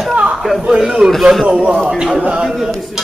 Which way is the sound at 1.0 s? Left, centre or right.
Centre.